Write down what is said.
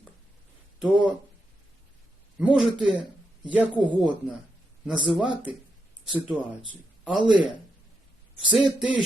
То можете як угодно називати ситуацію, але все те,